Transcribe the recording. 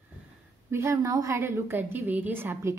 We have now had a look at the various applications.